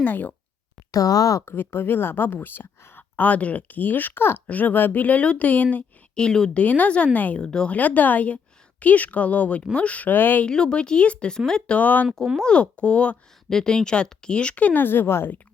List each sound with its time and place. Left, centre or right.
0.0 s speech: left
0.9 s speech: left
1.5 s speech: left; by 6.6 s centre
6.6 s speech: left
10.4 s speech: centre
11.8 s speech: left